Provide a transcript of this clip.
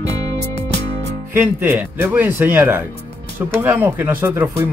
Gente, les voy a enseñar algo. Supongamos que nosotros fuimos